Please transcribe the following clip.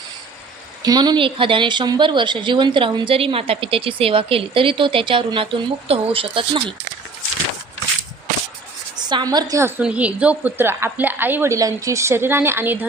म्हणून एखाद्याने 100 वर्ष जिवंत राहून जरी मातापित्याची सेवा केली तरी तो त्याच्या ऋणातून मुक्त होऊ शकत नाही. सामर्थ्य असूनही जो पुत्र आपल्या आई-वडिलांची शरीराने आणि